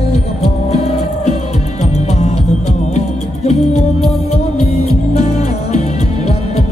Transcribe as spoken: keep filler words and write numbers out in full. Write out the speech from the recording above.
ก็พอ กลับมาเถอะน้องอย่ามัวงอนงอนี่นา รักกัน